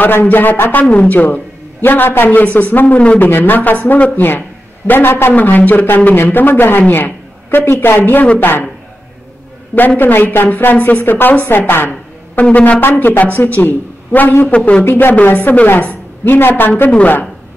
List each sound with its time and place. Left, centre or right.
0.0 s a woman's voice: left
5.3 s a woman's voice: left
6.9 s a sound: left
7.8 s a woman's voice: left
9.8 s a woman's voice: left
12.4 s speech: left
12.8 s a woman's voice: left
14.5 s speech: centre
14.8 s a woman's voice: left
16.9 s speech: left